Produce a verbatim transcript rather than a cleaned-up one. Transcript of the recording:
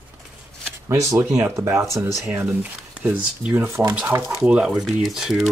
I mean, just looking at the bats in his hand and his uniforms, how cool that would be to